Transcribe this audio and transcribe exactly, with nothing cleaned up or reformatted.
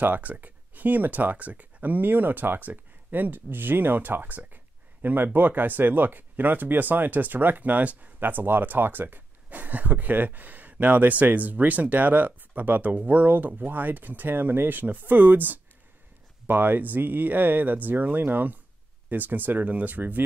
Toxic, hemotoxic, immunotoxic, and genotoxic. In my book, I say, look, you don't have to be a scientist to recognize that's a lot of toxic. Okay. Now they say recent data about the worldwide contamination of foods by Z E A, that's zearalenone, is considered in this review.